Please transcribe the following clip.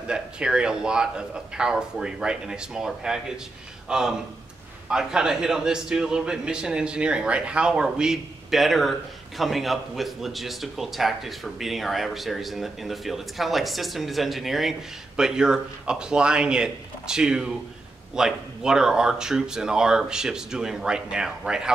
That carry a lot of power for you, right, in a smaller package. I kind of hit on this too a little bit, mission engineering, right? How are we better coming up with logistical tactics for beating our adversaries in the field? It's kind of like systems engineering, but you're applying it to like what are our troops and our ships doing right now, right?